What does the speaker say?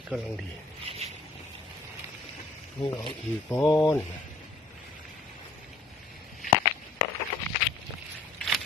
กำลังดี มีออกอีกบ่นี่นะ